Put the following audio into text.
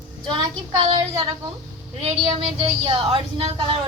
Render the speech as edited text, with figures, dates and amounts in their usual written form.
জোনাকি কালার যেরকম, রেডিয়ামের যে অরিজিনাল কালার।